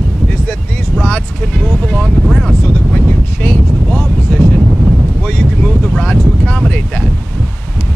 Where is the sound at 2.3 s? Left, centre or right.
Centre.